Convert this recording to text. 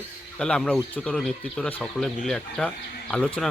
তাহলে আমরা উচ্চতর নেতৃত্বরা সকলে মিলে একটা আলোচনার।